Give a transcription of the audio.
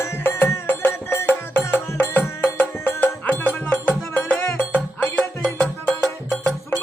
அண்டமெல்லாம் பூத்தவரே, அகிலத்தையும் காத்தவரே.